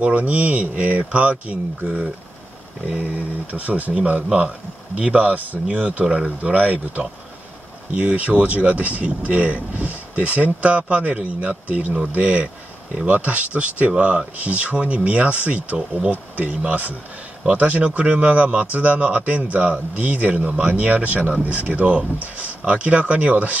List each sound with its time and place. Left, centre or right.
0.0 s speech: right
3.5 s speech: right
6.5 s speech: right